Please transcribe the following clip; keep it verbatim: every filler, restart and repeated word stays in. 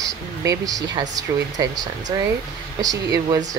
Maybe she has true intentions, right? But she, it was